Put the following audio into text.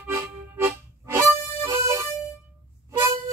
(no speech)